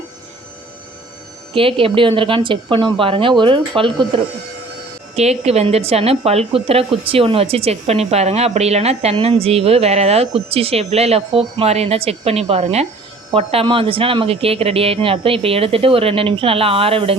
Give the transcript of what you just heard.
Cake எப்படி வந்திருக்கான்னு check பண்ணுவோம் பாருங்கள். ஒரு பல் குத்துற கேக்கு வெந்துடுச்சான்னு பல் குத்துற குச்சி ஒன்று வச்சு செக் பண்ணி பாருங்கள். அப்படி இல்லைன்னா தென்னஞ்சீவு வேறு ஏதாவது குச்சி ஷேப்பில் இல்லை ஃபோக் மாதிரி இருந்தால் செக் பண்ணி பாருங்கள். ஒட்டாமல் வந்துச்சுன்னா நமக்கு கேக் ரெடி ஆகிடுச்சுன்னு அர்த்தம். இப்போ எடுத்துகிட்டு ஒரு 2 நிமிஷம் நல்லா ஆற விடுங்க.